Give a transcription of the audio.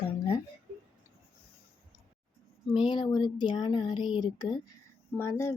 மேல ஒரு தியான அறை இருக்கு. மத.